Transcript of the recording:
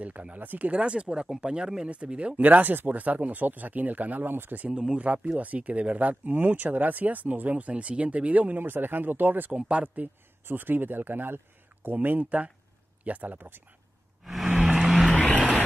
Del canal. Así que gracias por acompañarme en este video. Gracias por estar con nosotros aquí en el canal. Vamos creciendo muy rápido, así que de verdad muchas gracias. Nos vemos en el siguiente video. Mi nombre es Alejandro Torres. Comparte, suscríbete al canal, comenta y hasta la próxima.